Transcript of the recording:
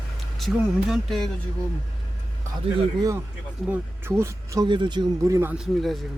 지금 운전대에도 지금 가득이고요. 뭐 조수석에도 지금 물이 많습니다. 지금.